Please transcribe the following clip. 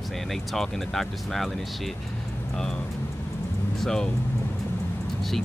Saying? They talking, the doctor smiling and shit. So she